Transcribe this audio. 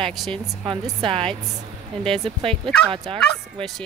Actions on the sides, and there's a plate with hot dogs where she